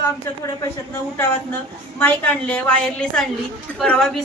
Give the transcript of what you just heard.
आमच्या थोड्या पैशातनं उठावातनं माईक आणले, वायरलेस आणली. परवा.